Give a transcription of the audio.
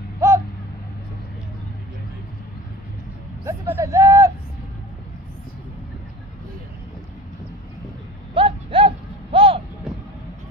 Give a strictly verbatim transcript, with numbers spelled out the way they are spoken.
Up. Left, left. Back, left, forward.